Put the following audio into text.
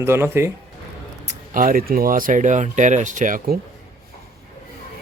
વાંધો નથી. આ રીતનું આ સાઈડ ટેરેસ છે આખું.